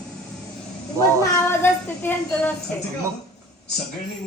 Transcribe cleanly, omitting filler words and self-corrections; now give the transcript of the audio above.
मधनं आवाज असते ते ह्यांचंच असते. मग. सगळ्यांनी.